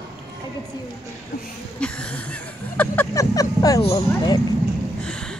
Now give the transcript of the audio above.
I could see your I love Nick.